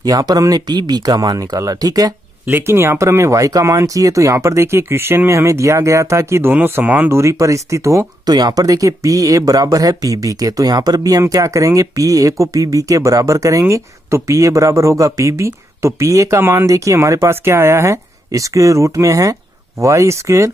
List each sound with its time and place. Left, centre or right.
0.0 s speech: right
2.4 s speech: right
6.5 s speech: right
8.3 s speech: right